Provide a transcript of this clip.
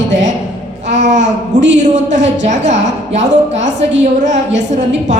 ಇದೆ. ಆ ಗುಡಿ ಇರುವಂತಹ ಜಾಗ ಯಾವುದೋ ಖಾಸಗಿಯವರ ಹೆಸರಲ್ಲಿ.